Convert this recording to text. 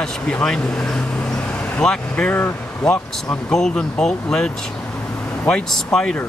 Behind it. Black bear walks on golden bolt ledge. White spider.